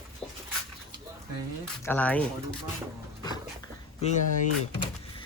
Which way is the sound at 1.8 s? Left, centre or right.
Centre.